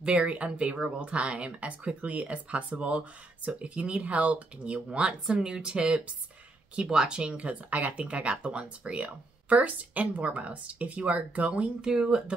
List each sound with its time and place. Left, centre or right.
0.0 s speech: right
11.8 s speech: centre